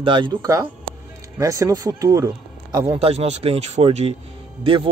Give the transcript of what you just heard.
Do carro, né? Se no futuro a vontade do nosso cliente for de devolver